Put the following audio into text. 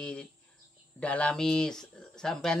didalami sampean.